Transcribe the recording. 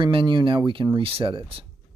Menu, now we can reset it.